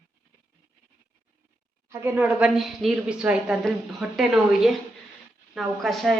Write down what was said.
ಹಾಗೆ ನೋಡು ಬನ್ನಿ, ನೀರು ಬಿಸು ಆಯ್ತು ಅಂದರೆ ಹೊಟ್ಟೆ ನೋವಿಗೆ ನಾವು ಕಷಾಯ.